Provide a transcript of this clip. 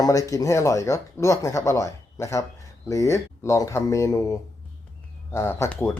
ทำอะไรกินให้อร่อยก็ลวกนะครับอร่อยนะครับ หรือลองทำเมนู ผักกูด